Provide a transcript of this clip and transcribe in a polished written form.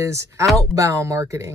Is outbound marketing.